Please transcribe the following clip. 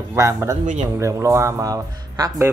Vàng mà đánh với dòng loa mà HB.